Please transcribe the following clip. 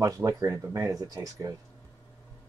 Much liquor in it, but man, does it taste good.